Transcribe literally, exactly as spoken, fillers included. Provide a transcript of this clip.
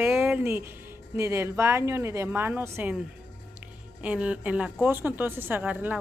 Ni, ni del baño, ni de manos en, en, en la Costco. Entonces agarré la